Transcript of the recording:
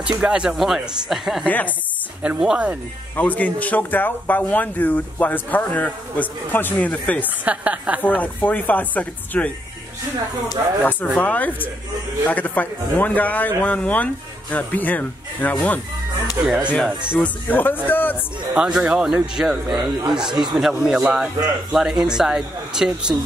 Two guys at once. Yes. And one. I was getting choked out by one dude while his partner was punching me in the face for like 45 seconds straight. I survived. I got to fight one guy one-on-one, and I beat him, and I won. Yeah, that's nuts. It was nuts. Andre Hall, no joke, man. He's been helping me a lot. A lot of inside tips and